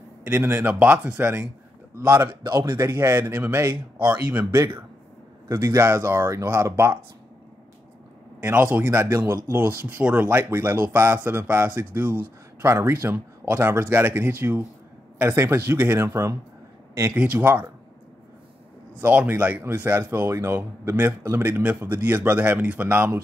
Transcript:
And then in a boxing setting, a lot of the openings that he had in MMA are even bigger because these guys are, you know, how to box. And also, he's not dealing with little shorter lightweight, like little 5'7", 5'6" dudes trying to reach him all the time versus a guy that can hit you at the same place you can hit him from and can hit you harder. So ultimately, like, let me say, I just feel, you know, the myth, eliminate the myth of the Diaz brother having these phenomenal